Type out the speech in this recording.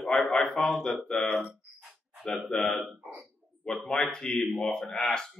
I found that what my team often asks